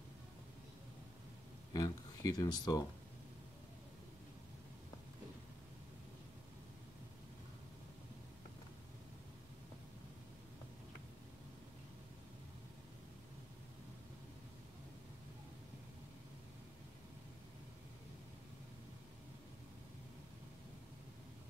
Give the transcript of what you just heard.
and hit install.